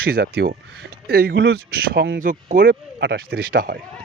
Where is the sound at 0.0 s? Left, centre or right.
Right.